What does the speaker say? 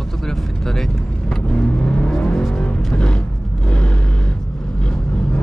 Fotografy tady.